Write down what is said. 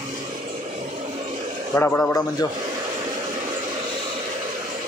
ಬೇಡ ಬೇಡ ಬೇಡ ಮಂಜು.